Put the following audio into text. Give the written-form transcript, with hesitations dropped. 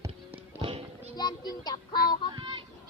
เซียนจริงจับเขาครับ